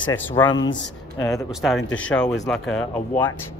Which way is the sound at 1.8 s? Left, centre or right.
Left.